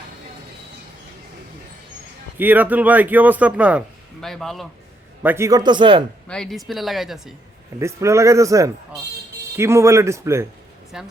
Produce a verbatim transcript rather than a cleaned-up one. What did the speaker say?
কি রাতুল ভাই, কি অবস্থা আপনার? ভাই ভালো। ভাই কি করতেছেন? ভাই ডিসপ্লে লাগাইতাছি। ডিসপ্লে লাগাইতেছেন? কি মোবাইলের ডিসপ্লে?